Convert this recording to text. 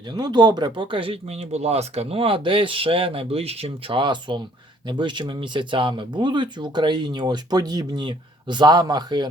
Ну добре, покажіть мені, будь ласка, ну а десь ще найближчим часом, найближчими місяцями будуть в Україні ось подібні замахи.